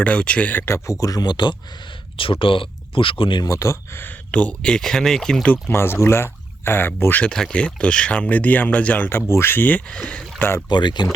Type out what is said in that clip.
এটা হচ্ছে একটা পুকুরের মতো, ছোট পুষ্করিণীর মতো। তো এখানে কিন্তু মাছগুলা বসে থাকে। তো সামনে দিয়ে আমরা জালটা বসিয়ে তারপরে কিন্তু।